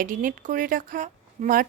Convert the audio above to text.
Marinate করে রাখা।